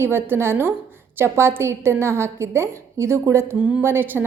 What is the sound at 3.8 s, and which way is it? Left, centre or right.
Speech, right.